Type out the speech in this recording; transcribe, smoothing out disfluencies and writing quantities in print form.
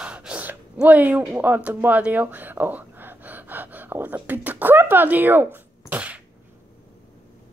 What do you want, Mario? Oh, I want to beat the crap out of you!